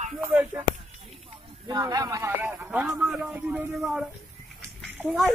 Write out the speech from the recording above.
Low बैठे। हाँ महाराज, इन्होंने मारा।